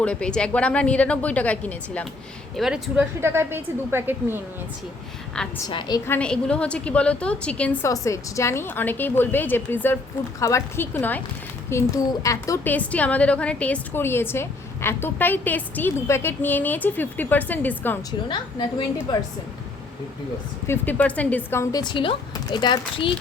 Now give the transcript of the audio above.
করে পেয়েছি। একবার আমরা 99 টাকায় কিনেছিলাম, এবারে 84 টাকায় পেয়েছি, দু প্যাকেট নিয়ে নিয়েছি। আচ্ছা, এখানে এগুলো হচ্ছে কি বলতো, চিকেন সসেজ। জানি অনেকেই বলবে যে প্রিজার্ভ ফুড খাওয়া ঠিক নয়, কিন্তু এত টেস্টি, আমাদের ওখানে টেস্ট করিয়েছে, এতটাই টেস্টি, দু প্যাকেট নিয়ে নিয়েছি। 50% ডিসকাউন্ট ছিল না, না 20%? 50% ডিসকাউন্টে ছিল এটা। 3।